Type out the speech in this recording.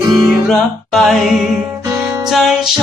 รับไป ใจ